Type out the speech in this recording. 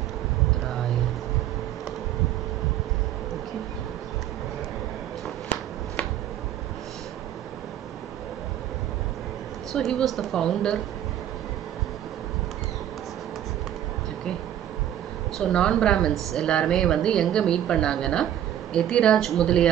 Rayar. Okay. So he was the founder. Okay. So நான் Brahmins எல்லாருமே வந்து எங்கே மீட் பண்ணாங்கன்னா எத்திராஜ் முதலியார்.